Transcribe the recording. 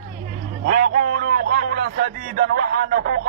Waquuluu qawlan sadiidan, waxaana ku.